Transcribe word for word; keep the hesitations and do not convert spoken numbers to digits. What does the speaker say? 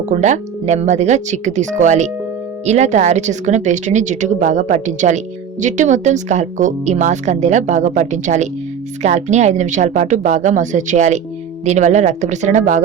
కుండా నెమ్మదిగా చిక్కు తీసుకోవాలి. ఇలా తయారు చేసుకున్న పేస్టుని జుట్టుకు బాగా పట్టించాలి. జుట్టు మొత్తం స్కాల్ప్కు ఈ మాస్క్ అందేలా బాగా పట్టించాలి. స్కాల్ప్ని ఐదు నిమిషాల పాటు బాగా మసాజ్ చేయాలి. దీనివల్ల రక్త ప్రసరణ బాగా.